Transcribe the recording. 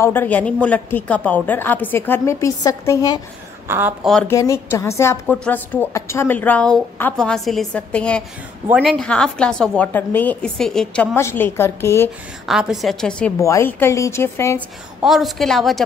Powder यानी मुलट्ठी का powder, आप इसे घर में पीस सकते हैं। आप ऑर्गेनिक जहाँ से आपको ट्रस्ट हो, अच्छा मिल रहा हो, आप वहाँ से ले सकते हैं। 1.5 glass of water में इसे एक चम्मच लेकर के आप इसे अच्छे से बॉईल कर लीजिए फ्रेंड्स। और उसके अलावा जब